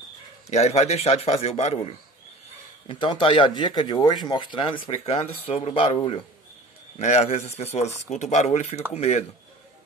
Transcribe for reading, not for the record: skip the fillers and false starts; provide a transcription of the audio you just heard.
E aí vai deixar de fazer o barulho. Então tá aí a dica de hoje, mostrando, explicando sobre o barulho, né? Às vezes as pessoas escutam o barulho e ficam com medo.